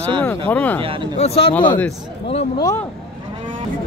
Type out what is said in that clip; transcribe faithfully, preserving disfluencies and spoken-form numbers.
Horma. Молодец. Mana buni.